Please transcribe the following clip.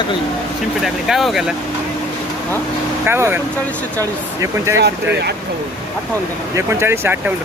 शिंपी टाकली. काय भाव गेला? काय भाव गेला? 3940. 3940. 58. 3958.